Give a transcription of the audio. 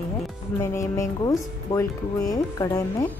है। मैंने mangoes boil किए हुए कढ़ाई में।